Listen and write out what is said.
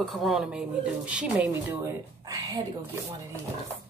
What Corona made me do. She made me do it. I had to go get one of these.